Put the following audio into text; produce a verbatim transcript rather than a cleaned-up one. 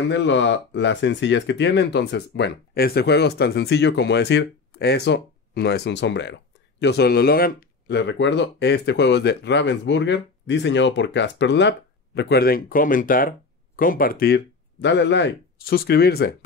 La, la sencillez que tiene. Entonces, bueno, este juego es tan sencillo como decir, eso no es un sombrero. Yo soy Logan, les recuerdo, este juego es de Ravensburger, diseñado por Casper Lab. Recuerden comentar, compartir, darle like, suscribirse.